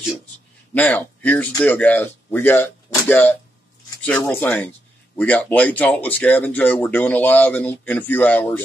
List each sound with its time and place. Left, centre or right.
0.7 s speech: centre